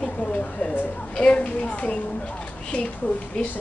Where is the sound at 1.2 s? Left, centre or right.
Left.